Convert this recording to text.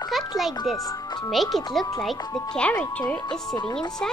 Cut like this to make it look like the character is sitting inside.